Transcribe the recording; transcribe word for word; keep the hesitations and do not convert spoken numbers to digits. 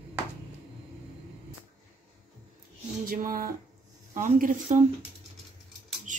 اینجا ما آم گرفتم.